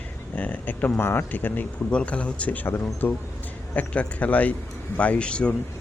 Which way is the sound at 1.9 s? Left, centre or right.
Left.